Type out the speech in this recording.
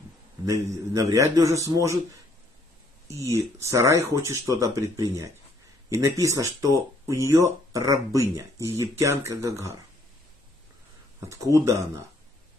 Навряд ли уже сможет. И Сарай хочет что-то предпринять. И написано, что у нее рабыня, египтянка Гагар. Откуда она?